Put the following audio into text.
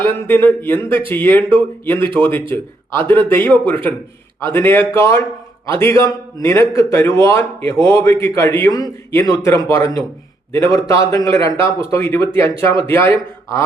താലന്തിന് എന്ത് ചെയ്യേണ്ടു എന്ന് ചോദിച്ച്. അതിന് ദൈവപുരുഷൻ, അതിനേക്കാൾ അധികം നിനക്ക് തരുവാൻ യഹോവയ്ക്ക് കഴിയും എന്നുത്തരം പറഞ്ഞു. ദിനവൃത്താന്തങ്ങളെ രണ്ടാം പുസ്തകം 25-ാം അധ്യായം.